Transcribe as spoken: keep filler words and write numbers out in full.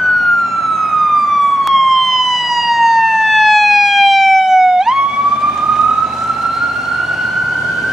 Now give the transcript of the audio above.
(no speech)